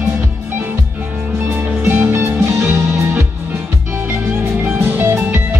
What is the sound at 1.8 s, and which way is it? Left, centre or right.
Music, right.